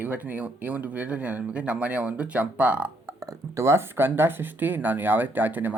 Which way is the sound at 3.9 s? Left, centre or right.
Right.